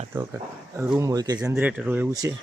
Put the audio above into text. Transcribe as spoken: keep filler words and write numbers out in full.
આ તો રૂમ હોય કે જનરેટર હોય એવું છે.